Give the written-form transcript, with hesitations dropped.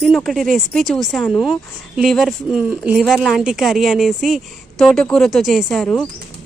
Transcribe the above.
నేను ఒకటి రెసిపీ చూశాను, లివర్ లాంటి కర్రీ అనేసి తోటకూరతో చేశారు.